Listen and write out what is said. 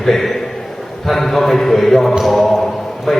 เร็จ ท่านก็ไม่เคยย่อท้อไม่